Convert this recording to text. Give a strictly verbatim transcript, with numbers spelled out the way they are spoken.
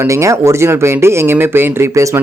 வண்டிங்க. Original paint, எங்கேயுமே paint replacement.